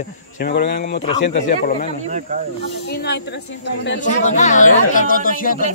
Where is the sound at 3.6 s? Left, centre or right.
Left.